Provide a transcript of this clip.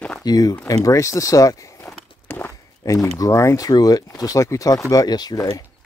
You embrace the suck and you grind through it, just like we talked about yesterday.